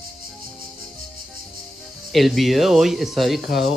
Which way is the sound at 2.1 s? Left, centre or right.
Centre.